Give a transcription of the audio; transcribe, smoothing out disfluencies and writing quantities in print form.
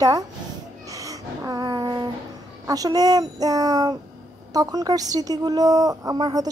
আর আসলে তখনকার স্মৃতিগুলো আমার হয়তো।